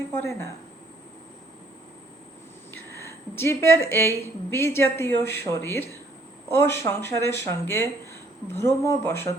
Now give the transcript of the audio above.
করে না। জীবের এই বিজাতীয় শরীর ও সংসারের সঙ্গে ভ্রমবশত।